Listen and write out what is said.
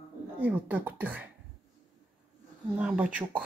И вот так вот их на бочок.